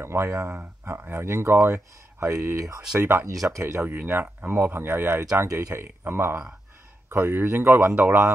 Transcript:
威啊，嚇又應該係420期就完嘅。咁我朋友又係爭幾期，咁啊佢應該揾到啦。